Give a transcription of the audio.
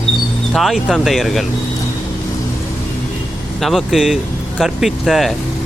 தாய் தந்தையர்கள் நமக்கு கற்பித்த.